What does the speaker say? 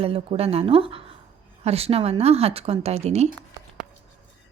ಕೂಡ ನಾನು ಅರಿಶಿನವನ್ನು ಹಚ್ಕೊತಾ ಇದ್ದೀನಿ.